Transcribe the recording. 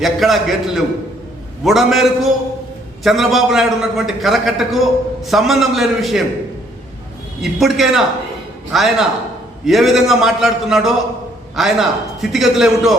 ఎక్కడా గేట్లు లేవు. బుడమేరుకు చంద్రబాబు నాయుడు ఉన్నటువంటి కరకట్టకు సంబంధం లేని విషయం. ఇప్పటికైనా ఆయన ఏ విధంగా మాట్లాడుతున్నాడో, ఆయన స్థితిగతులు ఏమిటో.